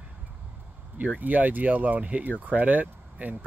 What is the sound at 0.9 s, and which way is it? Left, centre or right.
Speech, right.